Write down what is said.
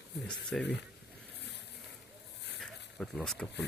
Місцеві. Будь ласка.